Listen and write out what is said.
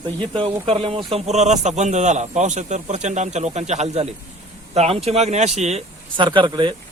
तर इथं उकरल्यामुळे संपूर्ण रस्ता बंद झाला. पावसात तर प्रचंड आमच्या लोकांचे हाल झाले. तर आमची मागणी अशी आहे सरकारकडे.